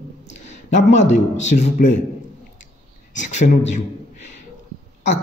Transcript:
N ap mande w, silvouplè, sa k fè nou di w.